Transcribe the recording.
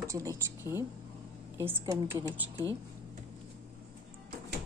Gličky, искам gličky.